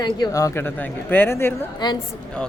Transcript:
Thank you. ഓക്കേട്ടാ, thank you. പേരെന്തായിരുന്നു? ആൻസി.